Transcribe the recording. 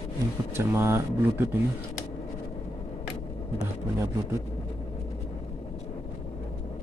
Input sama Bluetooth ini udah punya Bluetooth.